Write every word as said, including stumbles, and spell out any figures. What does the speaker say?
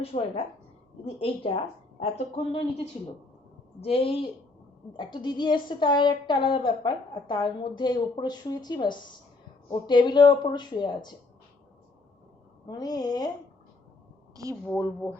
শোয় না, কিন্তু এইটা এতক্ষণ ধরে নিচে ছিল। যেই একটা দিদি এসছে তার একটা আলাদা ব্যাপার, আর তার মধ্যে ওপরে শুয়েছি, ব্যাস ও টেবিলের ওপরে শুয়ে আছে। মানে কি বলবো।